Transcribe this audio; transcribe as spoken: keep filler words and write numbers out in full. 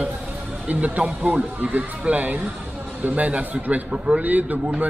In the temple, it's explained, the man has to dress properly, the woman.